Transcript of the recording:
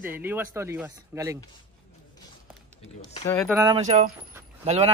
Hindi, liwas to, liwas. Galing. So ito na naman siya oh. Dalawa na.